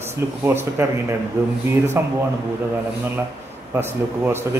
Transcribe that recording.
Look പോസ്റ്ററൊക്കെ ഇറങ്ങിയിട്ടുണ്ടായിരുന്നു. ഗംഭീര സംഭവമാണ് ഭൂതകാലം എന്നുള്ള ഫസ്റ്റ് ലുക്ക് പോസ്റ്ററൊക്കെ.